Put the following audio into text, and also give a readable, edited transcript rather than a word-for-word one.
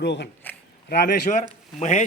Rohan, Rameshwar, Mahesh.